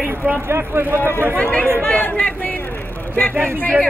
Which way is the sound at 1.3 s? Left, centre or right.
Left.